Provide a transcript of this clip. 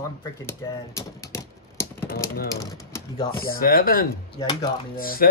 I'm freaking dead. Oh no. You got, yeah. 7. Yeah, you got me there.